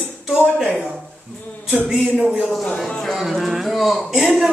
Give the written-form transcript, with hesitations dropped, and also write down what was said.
Throw it down to be in the will of God. In the